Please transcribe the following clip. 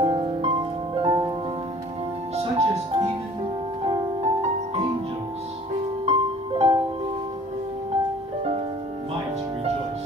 Such as even angels might rejoice.